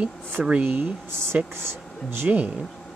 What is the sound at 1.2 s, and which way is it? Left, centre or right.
Speech, right.